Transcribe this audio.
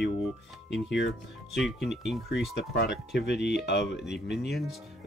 Fuel in here, so you can increase the productivity of the minions.